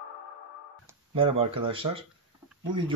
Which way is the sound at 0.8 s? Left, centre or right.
Centre.